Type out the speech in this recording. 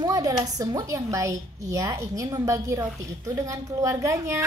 Adalah semut yang baik. Ia ingin membagi roti itu dengan keluarganya.